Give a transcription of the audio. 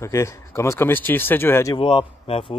कि कम से कम इस चीज़ से जो है जी वो आप महफूज।